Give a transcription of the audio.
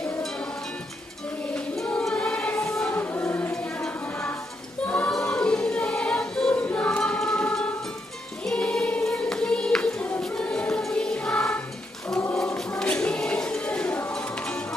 Et Noël reviendra dans l'hiver tout blanc, et le guide fleurirà au premier de l'an.